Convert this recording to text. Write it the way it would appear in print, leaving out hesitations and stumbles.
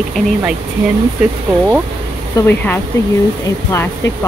Any like tins to school, so we have to use a plastic.